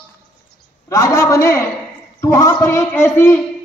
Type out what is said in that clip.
राजा बने तो वहां पर एक ऐसी